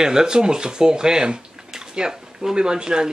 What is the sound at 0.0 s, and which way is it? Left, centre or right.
Speech, centre.